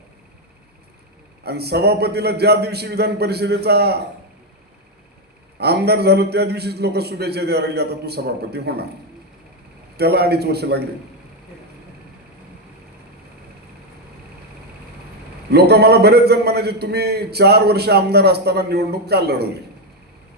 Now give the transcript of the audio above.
आणि सभापतीला ज्या दिवशी विधान परिषदेचा आमदार झालो त्या दिवशीच लोक शुभेच्छा द्यायला लागले, आता तू सभापती होणार. त्याला 2.5 वर्ष लागले. लोक मला बरेच जण म्हणायचे, तुम्ही 4 वर्ष आमदार असताना निवडणूक का लढवली?